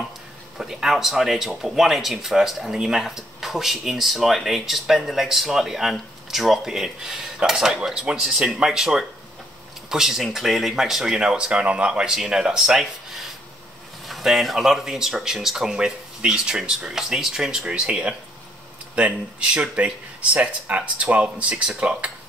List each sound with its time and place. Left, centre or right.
0.6 s speech: centre